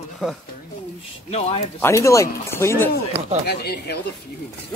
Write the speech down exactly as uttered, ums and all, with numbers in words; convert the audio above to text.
Holy sh- No, I have to. I need to like clean it. Guys, inhale the fumes.